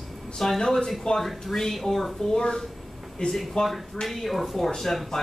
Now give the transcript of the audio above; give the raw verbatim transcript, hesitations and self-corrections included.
So I know it's in quadrant three or four. Is it in quadrant three or four, seven pi?